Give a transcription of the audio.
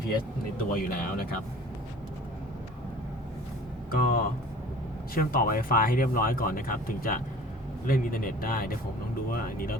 GPS ในตัวอยู่แล้วนะครับ ก็ เชื่อมต่อ Wi-Fi ให้เรียบร้อยก่อนนะครับ ถึงจะ เล่นอินเทอร์เน็ตได้ เดี๋ยวผมลองดูว่าอันนี้เรา